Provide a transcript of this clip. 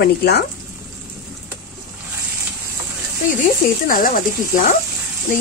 பண்ணிக்கலாம். இதையும் சேர்த்து நல்லா வதக்கிக்கலாம். இந்த